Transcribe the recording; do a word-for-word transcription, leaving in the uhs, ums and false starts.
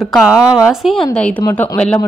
ஒரு காவாசி அந்த இது மட்டும் வெல்லம்.